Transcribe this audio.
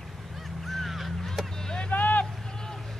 Move up!